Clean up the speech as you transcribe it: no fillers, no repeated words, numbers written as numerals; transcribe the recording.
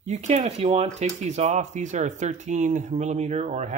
You can, if you want, take these off. These are 13 millimeter or